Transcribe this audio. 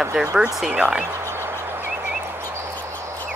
Have their birdseed on.